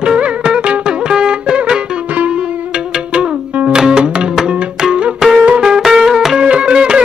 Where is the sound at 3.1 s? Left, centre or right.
Right.